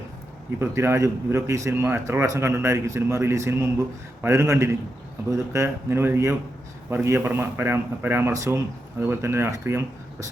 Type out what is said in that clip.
ഈ പൃഥ്വിരാജും ഇവരൊക്കെ ഈ സിനിമ എത്ര പ്രാവശ്യം കണ്ടിട്ടുണ്ടായിരിക്കും. സിനിമ റിലീസിന് മുമ്പ് പലരും കണ്ടിരിക്കും. അപ്പോൾ ഇതൊക്കെ ഇങ്ങനെ വലിയ വർഗീയ പരാമർശവും അതുപോലെ തന്നെ രാഷ്ട്രീയം.